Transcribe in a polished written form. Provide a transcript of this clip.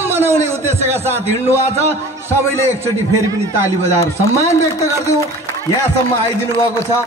बनाउने उद्देश्यका साथ हिँड्नु भएको छ। सबैले एकचोटि फेरि पनि ताली बजाएर सम्मान व्यक्त गरिदिउँ। यहाँसम्म आइदिनु भएको छ।